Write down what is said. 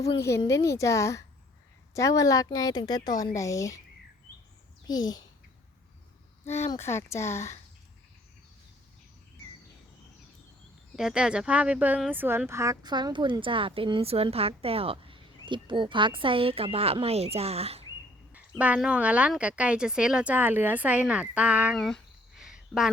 เพิ่งเห็นเด้นี่จ้า จักว่าลักใหญ่ตั้งแต่ตอนใด พี่ งามคักจ้า เดี๋ยวแต้วจะพาไปเบิ่งสวนผักฝั่งพุ้นจ้า เป็นสวนผักแต้วที่ปลูกผักใส่กระบะไม้จ้า บ้านน้องอลันก็ใกล้จะเสร็จแล้วจ้า เหลือใส่หน้าต่าง บ้าน